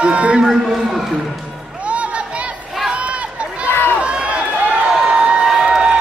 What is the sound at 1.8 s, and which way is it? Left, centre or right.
Music, right.